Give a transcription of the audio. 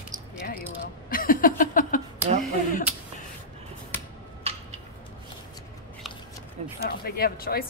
Yeah, you will. Well, I don't think you have a choice.